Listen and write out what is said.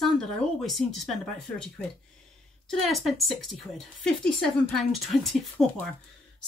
Standard, I always seem to spend about 30 quid. Today I spent 60 quid, £57.24.